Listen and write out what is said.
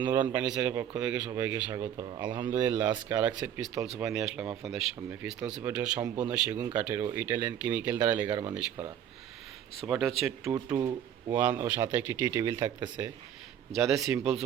নুরান ফার্নিচারের পক্ষ থেকে সবাইকে স্বাগত। আলহামদুলিল্লাহ, আজকে আর এক সেট পিস্তল সোফা নিয়ে আসলাম আপনাদের সামনে। পিস্তল সোফাটা সম্পূর্ণ সেগুন কাঠের ও ইটালিয়ান কেমিক্যাল দ্বারা লেকার বার্নিশ করা। সোফাটা হচ্ছে 2-2-1 ও সাথে একটি টি টেবিল থাকতেছে। যাদের সিম্পল।